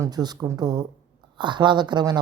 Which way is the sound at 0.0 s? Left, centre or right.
Centre.